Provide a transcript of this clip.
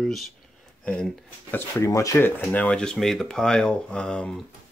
And that's pretty much it. And now I just made the pile.